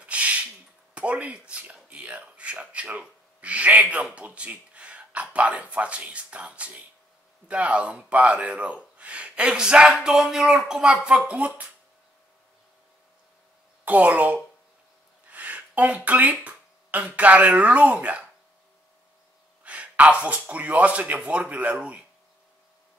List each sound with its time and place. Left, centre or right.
0.0 s a sound: centre
0.9 s speech: centre
13.8 s speech: right
19.6 s speech: centre